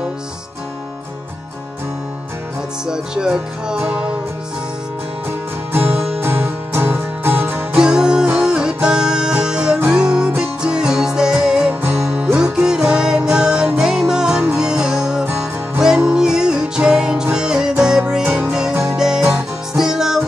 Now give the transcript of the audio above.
At such a cost. Goodbye, Ruby Tuesday. Who could hang a name on you when you change with every new day? Still I